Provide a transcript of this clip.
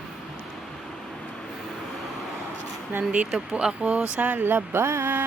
Nandito po ako sa labas.